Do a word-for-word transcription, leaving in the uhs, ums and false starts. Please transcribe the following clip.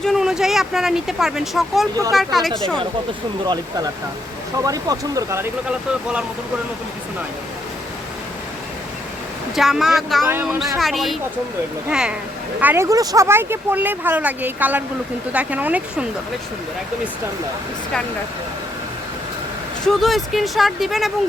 অনুযায়ী আপনারা নিতে পারবেন সকল প্রকার কালেকশন। কত সুন্দর অলিভ কালারটা, সবারই পছন্দের কালার। এগুলো কালার তো বলার মতন করে নতুন কিছু নাই। জামা, গাউন, শাড়ি। পছন্দ এগুলো। হ্যাঁ, আর এগুলো সবাইকে পরলেই ভালো লাগে। এই কালারগুলো কিন্তু দেখেন অনেক সুন্দর, অনেক সুন্দর, একদম স্ট্যান্ডার্ড। স্ট্যান্ডার্ড। শুধু স্ক্রিনশট দিবেন এবং।